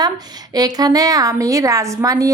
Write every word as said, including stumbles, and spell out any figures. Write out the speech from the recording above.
এখানে আমি রাজমা নিয়ে।